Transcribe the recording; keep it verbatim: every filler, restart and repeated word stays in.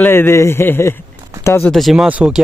دی. تاسو ته چې ما څوک.